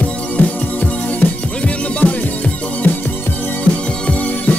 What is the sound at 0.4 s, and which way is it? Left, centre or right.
Music, left.